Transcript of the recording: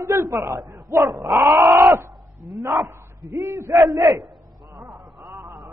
मंजिल पर आए, वो रास नफ्स ही से ले।